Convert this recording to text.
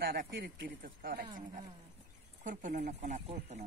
फिरीत फिरीतच फवारायचं निघाले, खुरपण नको ना कोळपण.